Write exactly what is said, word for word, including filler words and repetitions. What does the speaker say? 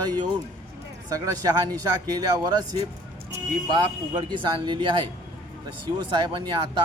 येऊन सगळं शहानिशा केल्यावरच हे ही बाब उघडकीस आणलेली आहे. तर शिवसाहेबांनी आता.